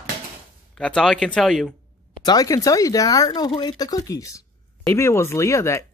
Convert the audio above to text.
That's all I can tell you. That's all I can tell you, Dad. I don't know who ate the cookies. Maybe it was Leah that